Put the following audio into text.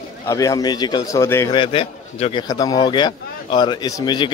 अभी हम musical show देख रहे थे जो कि ख़त्म हो गया और इस म्यूजिकल।